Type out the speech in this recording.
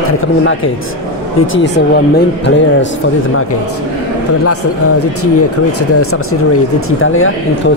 Telecommunication market. ZTE is our main players for this market. For the last, ZTE created a subsidiary ZTE Italia in